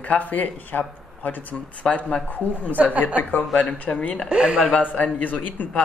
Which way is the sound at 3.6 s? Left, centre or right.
Left.